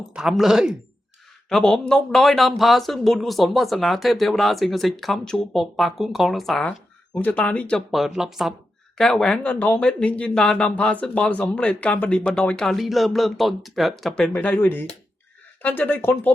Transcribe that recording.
ทำเลย ครับผมนกน้อยนำพาซึ่งบุญกุศลวาสนาเทพเทวดาสิ่งศักดิ์สิทธิ์ค้ำชูปกปักคุ้มครองรักษาดวงชะตานี้จะเปิดรับทรัพย์แก้วแหวนเงินทองเม็ดนินจินดานำพาซึ่งความสำเร็จการประดิษฐ์ประดอยการริเริ่มต้นจะเป็นไปได้ด้วยดี ท่านจะได้ค้นพบ